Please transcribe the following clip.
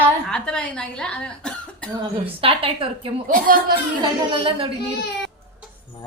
ಆ ಥರ ಏನಾಗಿಲ್ಲ. ಅದು ಸ್ಟಾರ್ಟ್ ಆಯ್ತು ಅವ್ರ ಕೆಮ್ಮು. ಹೋಗು, ಹೋಗು, ನೀರು ಅಲ್ಲಲ್ಲ ನೋಡಿ ನೀರು.